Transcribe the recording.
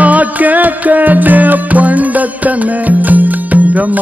के कह दे पंडित ने।